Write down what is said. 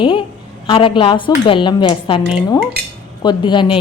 అర గ్లాసు బెల్లం వేస్తాను నేను. కొద్దిగా.